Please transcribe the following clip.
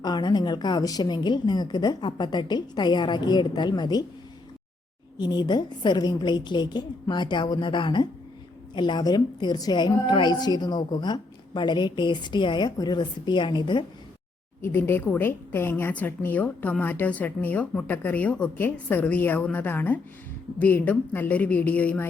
ആണ് നിങ്ങൾക്ക് ആവശ്യമെങ്കിൽ നിങ്ങൾക്കിത് അപ്പത്തട്ടിൽ തയ്യാറാക്കിയെടുത്താൽ മതി. ഇനി ഇത് സെർവിങ് പ്ലേറ്റിലേക്ക് മാറ്റാവുന്നതാണ്. എല്ലാവരും തീർച്ചയായും ട്രൈ ചെയ്ത് നോക്കുക. വളരെ ടേസ്റ്റിയായ ഒരു റെസിപ്പിയാണിത്. ഇതിന്റെ കൂടെ തേങ്ങാ ചട്നിയോ ടൊമാറ്റോ ചട്നിയോ മുട്ടക്കറിയോ ഒക്കെ സെർവ് ചെയ്യാവുന്നതാണ്. വീണ്ടും നല്ലൊരു വീഡിയോയുമായി.